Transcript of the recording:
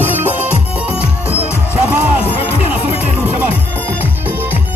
शाबाश, शाबाश।